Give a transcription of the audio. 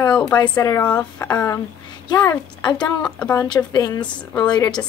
By Set It Off. Yeah, I've done a bunch of things related to